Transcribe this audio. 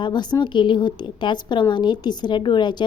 भस्म केले होते. त्याचप्रमाणे तिसऱ्या डोळ्याच्या.